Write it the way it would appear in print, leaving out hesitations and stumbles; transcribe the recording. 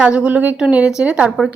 কাজুগুলোকে একটু নেড়ে চেড়ে তারপর।